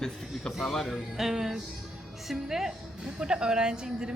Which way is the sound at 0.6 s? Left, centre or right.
Centre.